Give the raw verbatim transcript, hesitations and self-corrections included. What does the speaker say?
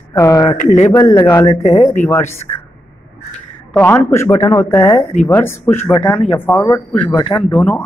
Label लगा लेते हैं रिवर्स का। तो on push button होता है, reverse push button या forward push button दोनों।